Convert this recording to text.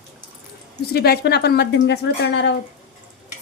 दुसरी बॅच पण आपण मध्यम गॅसवर तळणार आहोत.